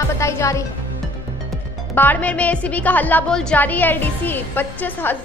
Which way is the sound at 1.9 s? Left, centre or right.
Left.